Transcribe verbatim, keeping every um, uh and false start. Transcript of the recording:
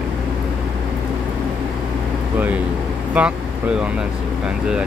瑞芳，瑞芳淡水，甘蔗。